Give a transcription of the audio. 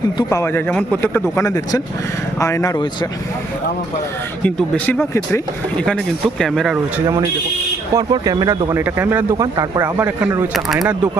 কিন্তু পাওয়া যায়। যেমন প্রত্যেকটা দোকানে দেখছেন আয়না রয়েছে, কিন্তু বেশিরভাগ ক্ষেত্রেই এখানে কিন্তু ক্যামেরা রয়েছে। যেমন এই দেখুন পরপর ক্যামেরার দোকান, এটা ক্যামেরার দোকান, তারপরে আবার এখানে রয়েছে আয়নার দোকান।